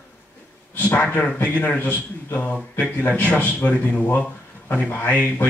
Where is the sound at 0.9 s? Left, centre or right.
Left.